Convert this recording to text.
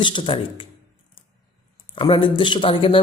নির্দিষ্ট তারিখ। আমরা নির্দিষ্ট তারিখের নামে।